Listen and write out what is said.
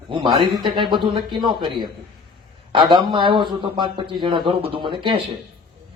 હું મારી રીતે કઈ બધું નક્કી ન કરી શકું. આ ગામમાં આવ્યો છું તો 5-25 જણા ઘણું બધું મને કહેશે.